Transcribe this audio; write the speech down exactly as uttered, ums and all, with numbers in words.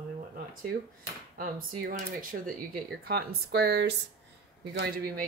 And whatnot too. Um, so you wanna make sure that you get your cotton squares. You're going to be making